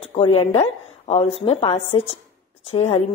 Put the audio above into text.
Coriander और उसमें 5 से 6 हरी।